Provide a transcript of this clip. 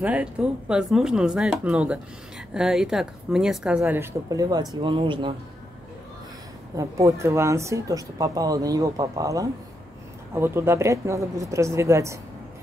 Знает, то, возможно, он знает много. Итак, мне сказали, что поливать его нужно по тилландсии, то, что попало на него, попало. А вот удобрять надо будет раздвигать.